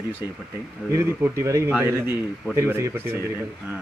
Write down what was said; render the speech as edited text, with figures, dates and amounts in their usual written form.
தெரிவு செய்யப்பட்டேன். இறுதிப் போட்டி வரை இறுதி போட்டி வரை செய்யப்பட்டிருந்தீர்கள்.